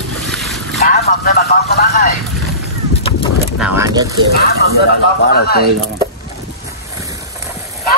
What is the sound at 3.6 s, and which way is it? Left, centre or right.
Speech, centre.